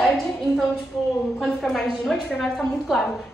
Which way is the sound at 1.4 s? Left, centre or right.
Centre.